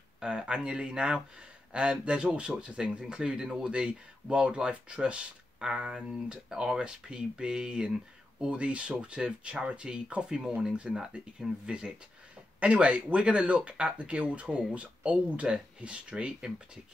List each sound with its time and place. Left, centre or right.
0.5 s speech: centre